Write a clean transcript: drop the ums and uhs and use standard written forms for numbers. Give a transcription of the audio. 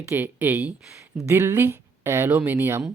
থেকে এই দিল্লি অ্যালুমিনিয়াম।